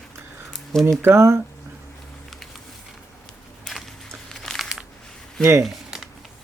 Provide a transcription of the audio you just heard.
보니까 예.